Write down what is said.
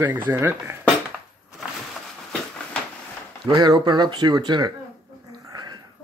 Things in it. Go ahead, open it up, see what's in it. Oh, okay.